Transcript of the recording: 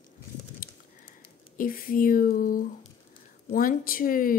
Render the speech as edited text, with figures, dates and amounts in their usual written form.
If you want to